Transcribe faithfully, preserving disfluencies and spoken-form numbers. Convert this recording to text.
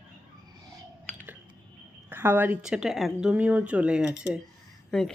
খাওয়ার ইচ্ছাটা একদমই ওর চলে গেছে।